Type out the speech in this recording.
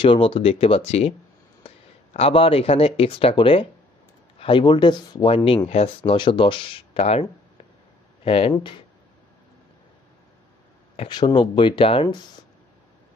মতো দেখতে পাচ্ছি। আবার এখানে এক্সট্রা করে high voltage winding has 910 turn and 190 turns.